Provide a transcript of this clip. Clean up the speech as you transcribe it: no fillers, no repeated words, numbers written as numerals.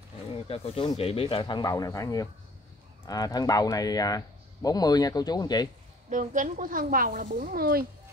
Cho cô chú anh chị biết là thân bầu này khoảng nhiêu. Thân bầu này 40 nha cô chú anh chị. Đường kính của thân bầu là 40.